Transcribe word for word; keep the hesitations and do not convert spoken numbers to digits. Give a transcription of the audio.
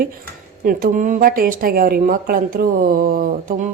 ತುಂಬ ಟೇಸ್ಟ್ ಆಗ್ಯಾವ್ರಿ. ಮಕ್ಕಳಂತರೂ ತುಂಬ.